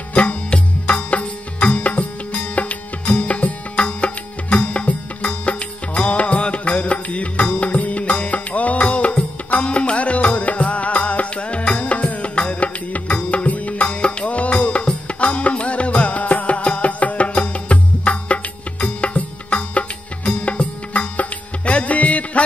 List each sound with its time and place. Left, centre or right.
0.1 s music: left